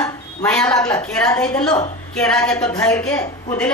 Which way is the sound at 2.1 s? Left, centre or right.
Centre.